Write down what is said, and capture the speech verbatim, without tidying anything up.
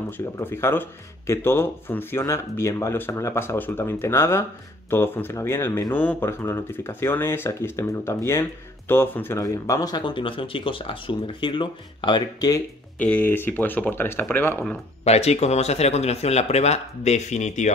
Música, pero fijaros que todo funciona bien, ¿vale? O sea, no le ha pasado absolutamente nada, todo funciona bien, el menú, por ejemplo, las notificaciones, aquí este menú también, todo funciona bien. Vamos a continuación, chicos, a sumergirlo, a ver qué, eh, si puede soportar esta prueba o no. Vale, chicos, vamos a hacer a continuación la prueba definitiva.